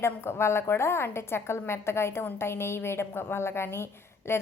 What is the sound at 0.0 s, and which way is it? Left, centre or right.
A woman's voice, left.